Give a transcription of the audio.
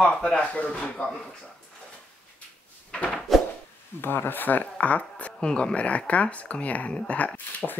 Hatar räkor och gav mig också. Bara för att hon gav mig räka så kommer jag ge henne det här. Åh fy.